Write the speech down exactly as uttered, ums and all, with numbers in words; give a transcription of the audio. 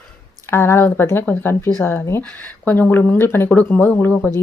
அதனால் வந்து பார்த்திங்கன்னா கொஞ்சம் கன்ஃபியூஸ் ஆகாதீங்க. கொஞ்சம் உங்களுக்கு மிங்கிள் பண்ணி கொடுக்கும்போது உங்களுக்கும் கொஞ்சம்.